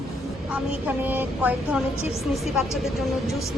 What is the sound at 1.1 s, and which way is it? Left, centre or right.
Speech, centre.